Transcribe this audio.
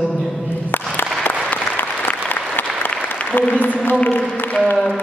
Мы вместе много.